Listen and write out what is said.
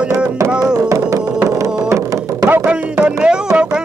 Awkan don mew, awkan.